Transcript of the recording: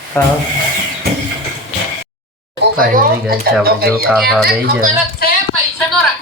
હા, finally guys, આપણે જો ખાવા બેસી જાય.